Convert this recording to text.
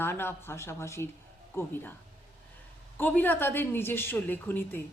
নানা ভাষাভাষীর কবিরা। কবিরা তাদের নিজস্ব লেখনীতে।